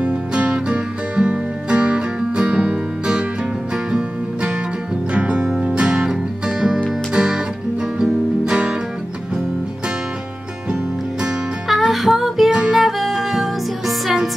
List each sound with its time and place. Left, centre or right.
0.0 s music: right
10.7 s music: centre
11.6 s music: centre